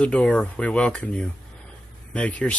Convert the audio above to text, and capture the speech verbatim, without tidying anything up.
The door, we welcome you. Make yourself.